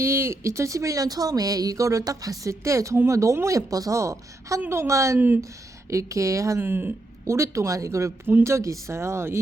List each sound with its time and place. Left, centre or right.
0.0 s speech: right
6.6 s speech: right